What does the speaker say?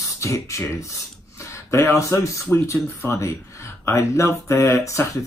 Stitches. They are so sweet and funny. I love their Saturday.